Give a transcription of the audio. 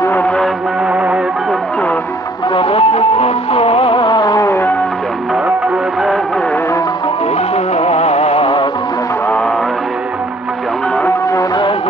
रहे कुछ गरज छुपाए, चमक रहे एक आस लगाए, चमक रहे।